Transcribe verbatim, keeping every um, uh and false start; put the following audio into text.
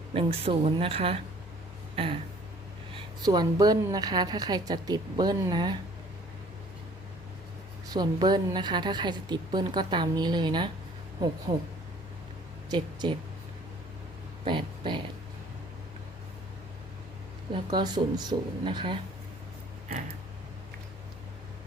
หนึ่งศูนย์นะคะ อ่า ส่วนเบิ้ลนะคะ ถ้าใครจะติดเบิ้ลนะ ส่วนเบิ้ลนะคะ ถ้าใครจะติดเบิ้ลก็ตามนี้เลยนะหกหก เจ็ดเจ็ด แปดแปด แล้วก็ศูนย์ศูนย์นะคะ อ่า